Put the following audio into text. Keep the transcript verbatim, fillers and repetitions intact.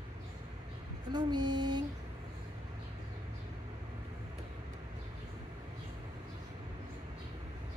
Hello, Ming.